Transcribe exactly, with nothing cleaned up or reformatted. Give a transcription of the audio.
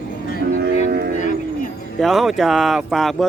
เดี๋ยวเราจะฝากเบอร์